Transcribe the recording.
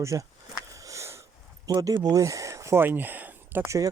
Вже плоди були файні. Так що як.